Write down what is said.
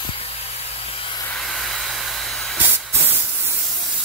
(no speech)